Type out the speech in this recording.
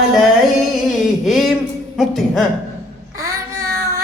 আলাইহিম, মুখ থেকে, হ্যাঁ।